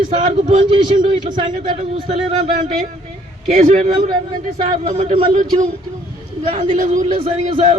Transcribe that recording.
సార్కు ఫోన్ చేసిండు, ఇట్లా సంగతి అట్లా చూస్తలేరంట అంటే కేసు పెడదాం అంటే సార్ రమ్మంటే మళ్ళీ వచ్చినాం. గాంధీలో చూడలేదు సరిగా సార్.